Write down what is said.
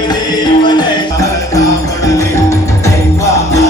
देव जय.